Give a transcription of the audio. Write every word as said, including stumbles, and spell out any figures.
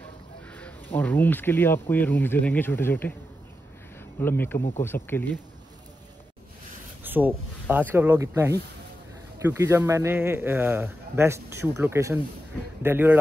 और रूम्स के लिए आपको ये रूम्स दे देंगे छोटे छोटे, मतलब मेकअप वेकअप सबके लिए। सो, आज का व्लॉग इतना ही, क्योंकि जब मैंने best shoot location Delhi वाला।